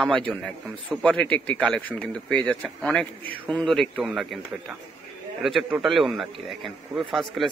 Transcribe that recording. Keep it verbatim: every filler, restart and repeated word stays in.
আমার জন্য একদম সুপারহিট একটি কালেকশন কিন্তু পেয়ে যাচ্ছেন। অনেক সুন্দর একটি ওড়না কিন্তু এটা, এটা হচ্ছে টোটালি ওড়নাটি দেখেন, খুবই ফার্স্ট ক্লাস।